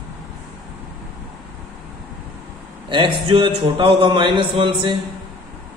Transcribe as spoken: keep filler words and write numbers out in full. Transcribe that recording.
X जो है छोटा होगा माइनस वन से।